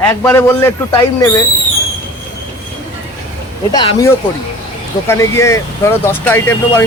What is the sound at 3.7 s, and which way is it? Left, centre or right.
Speech, centre.